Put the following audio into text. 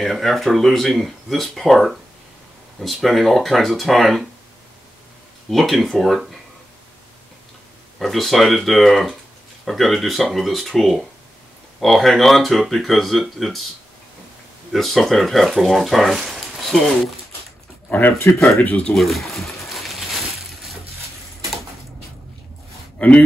And after losing this part and spending all kinds of time looking for it, I've decided I've got to do something with this tool. I'll hang on to it because it's something I've had for a long time. So I have two packages delivered. A new